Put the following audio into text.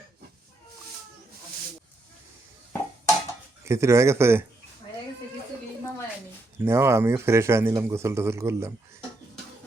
খিচুড়ি হয়ে গেছে? হয়ে গেছে খিচুড়ি, নামায় নি। নেও, আমিও ফ্রেশ হয়ে নিলাম, গোসল টোসল করলাম।